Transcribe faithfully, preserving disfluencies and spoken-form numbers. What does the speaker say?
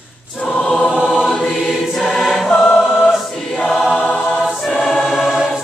Tollite hostia.